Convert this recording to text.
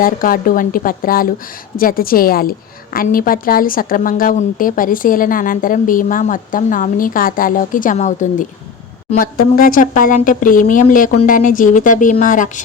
Card వంటి పత్రాలు జత చేయాలి. అన్ని పత్రాలు సక్రమంగా ఉంటే పరిశీలన అనంతరం బీమా మొత్తం నామినీ ఖాతాలోకి జమ అవుతుంది. మొత్తంగా చెప్పాలంటే ప్రీమియం లేకుండానే జీవిత బీమా రక్షణ.